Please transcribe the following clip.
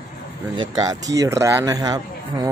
บรรยากาศที่ร้านนะครับ